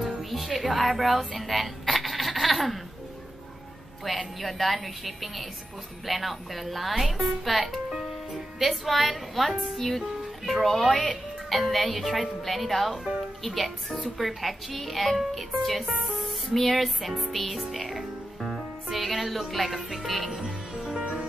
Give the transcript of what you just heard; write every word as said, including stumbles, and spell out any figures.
To reshape your eyebrows, and then when you're done reshaping it, it's supposed to blend out the lines. But this one, once you draw it and then you try to blend it out, it gets super patchy and it just smears and stays there. So you're gonna look like a freaking